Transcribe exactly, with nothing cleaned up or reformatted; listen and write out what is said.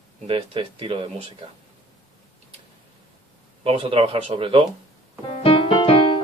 De este estilo de música. Vamos a trabajar sobre Do.